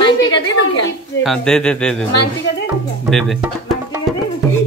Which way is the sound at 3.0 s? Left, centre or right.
Centre.